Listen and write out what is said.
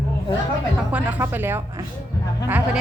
ເຂົ້າໄປ ພາຂວັນເອົາເຂົ້າໄປແລ້ວ. ໄປ ພະແນ